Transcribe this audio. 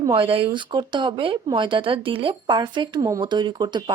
ময়দা ইউজ করতে হবে। ময়দাটা দিলে পারফেক্ট মোমো তৈরি করতে।